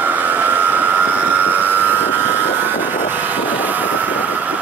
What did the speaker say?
(no speech)